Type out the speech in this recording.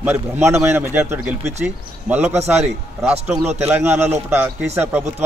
మరి బ్రహ్మాండమైన మెజార్టీతో గెలిపించి మళ్ళొకసారి రాష్ట్రంలో తెలంగాణలో కేసీఆర్ ప్రభుత్వం.